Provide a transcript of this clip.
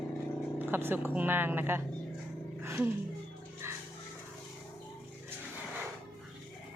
ความสุขของนางนะคะ